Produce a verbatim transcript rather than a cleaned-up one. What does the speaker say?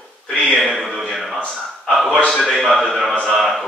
prije nego dođe Ramazan. Ako hoćete da imate od Ramazana.